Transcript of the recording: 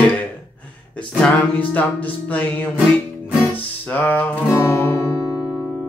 Yeah, it's time you stop displaying weakness. Oh.